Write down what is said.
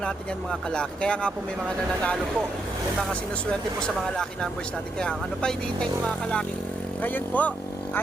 Natin yan, mga kalaki. Kaya nga po may mga nananalo po. May mga sinuswerte po sa mga lucky numbers natin. Kaya ano pa hinihintay mo, mga kalaki? Ngayon po,